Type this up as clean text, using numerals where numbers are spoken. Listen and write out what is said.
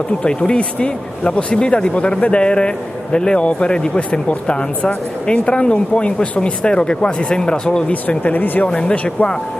Soprattutto ai turisti, la possibilità di poter vedere delle opere di questa importanza, entrando un po' in questo mistero che quasi sembra solo visto in televisione, invece qua